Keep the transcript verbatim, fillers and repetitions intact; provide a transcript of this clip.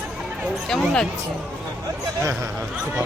কেমন লাগছে? হ্যাঁ হ্যাঁ হ্যাঁ, খুব ভালো।